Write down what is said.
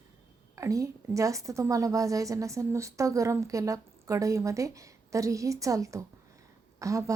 आणि जास्त तुम्हाला भाजायचं नसेल, नुसतं गरम केला कढईमध्ये तरीही चालतो हा.